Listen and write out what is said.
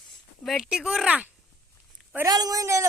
വെട്ടിക്കൂറ. ഒരാളും കൂടി.